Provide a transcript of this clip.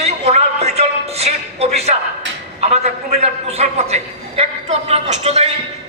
ওনার দুইজন chief officer আমাদের কুমিল্লার পৌঁছার পথে একটু আপনার কষ্ট দেয়।